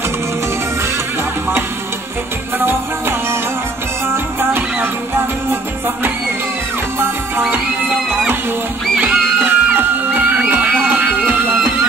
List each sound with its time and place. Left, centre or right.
2.6 s music: right
7.0 s music: right
10.5 s a sound: right